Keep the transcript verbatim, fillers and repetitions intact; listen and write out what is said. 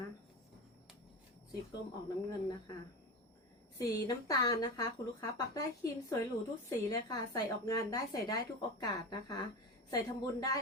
สีกลมออกน้ำเงินนะคะ สีน้ำตาลนะคะ คุณลูกค้าปักได้ครีมสวยหรูทุกสีเลยค่ะ ใส่ออกงานได้ใส่ได้ทุกโอกาสนะคะ ใส่ทำบุญได้